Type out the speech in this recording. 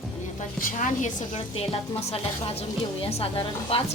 आणि आता छान हे सगळं तेलात मसाल्यात भाजून घेऊया साधारण 5.